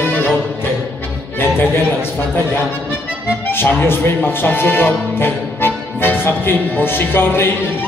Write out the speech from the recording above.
לטייל על שפת הים, שם יושבים עכשיו זוגות, מתחבקים כמו שיכורים.